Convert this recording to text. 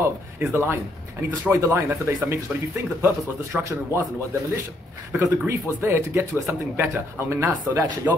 is the lion. And he destroyed the lion, that's the Beis HaMikdash. But if you think the purpose was destruction, it wasn't, it was demolition. Because the grief was there to get to something better. Al Menas, so that.